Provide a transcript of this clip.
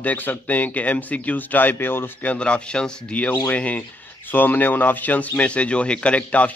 देख सकते हैं कि MCQs type है और उसके अंदर ऑप्शंस दिए हुए हैं। सो हमने उन ऑप्शंस में से जो है करेक्ट।